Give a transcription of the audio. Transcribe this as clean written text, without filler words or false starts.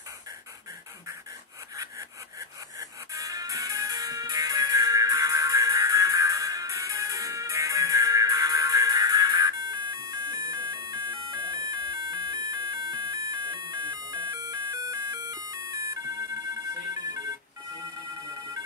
Y sí, nosotros estamos todos parados, estamos juntos los tres también. 6 no habían parado. De los 16, 16, 18 estamos todos.